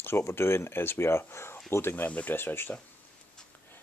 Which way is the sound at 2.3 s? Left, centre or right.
Left.